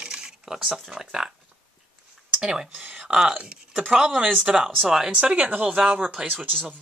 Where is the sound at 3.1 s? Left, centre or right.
Right.